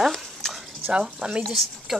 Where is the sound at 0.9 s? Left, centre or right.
Right.